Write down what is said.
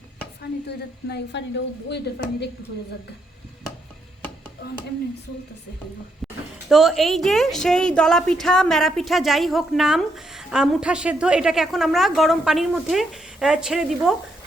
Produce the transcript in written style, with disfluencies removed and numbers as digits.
পানি তো এটা নাই, পানিটা ওইটার পানিটা একটু হয়ে যাক, এমনি চলতেছে। তো এই যে সেই দলা পিঠা, মেরা পিঠা যাই হোক নাম, মুঠা সেদ্ধ, এটাকে এখন আমরা গরম পানির মধ্যে ছেড়ে দিব।